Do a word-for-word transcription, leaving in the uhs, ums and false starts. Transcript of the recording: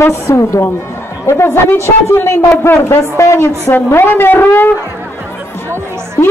Посуду. Это замечательный набор достанется номеру.